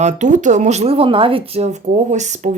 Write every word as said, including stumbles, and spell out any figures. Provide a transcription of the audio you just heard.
Тут, можливо, навіть в когось.